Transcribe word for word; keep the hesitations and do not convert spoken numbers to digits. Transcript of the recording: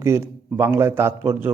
বাংলায় তাৎপর্য।